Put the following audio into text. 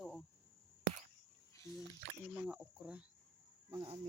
Oh. Ayan, yung mga okra. Mga.